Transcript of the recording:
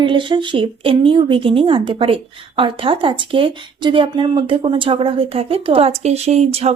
Relationship a new beginning আনতে পারে। অর্থাৎ আজকে যদি আপনার মধ্যে কোনো ঝগড়া হয়ে থাকে, তো আজকে সেই ঝগড়া।